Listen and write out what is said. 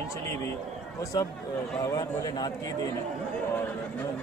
भी, वो सब भगवान भोलेनाथ की देन है। और मैं।